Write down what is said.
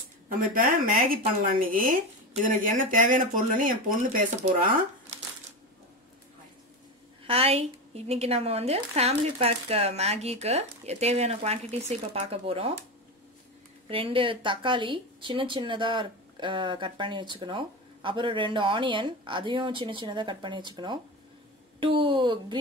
நம்ம இப்ப மேகி பண்ணலாம் இன்னைக்கு. இது எனக்கு என்ன தேவையான பொருள்னு என் பொண்ணு பேச போறான். ஹாய், இன்னைக்கு நம்ம வந்து ஃபேமிலி பேக் மேகிக்கு தேவையான குவான்டிட்டிஸ் இப்போ பார்க்க போகிறோம். 2 தக்காளி சின்ன சின்னதாக கட் பண்ணி வச்சுக்கணும். அப்புறம் 2 ஆனியன் அதையும் சின்ன சின்னதாக கட் பண்ணி வச்சுக்கணும். 2.